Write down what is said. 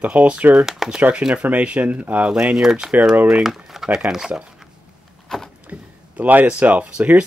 The holster, instruction information, lanyard, spare O-ring, that kind of stuff. The light itself. So here's